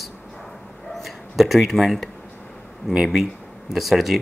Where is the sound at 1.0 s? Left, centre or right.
Centre.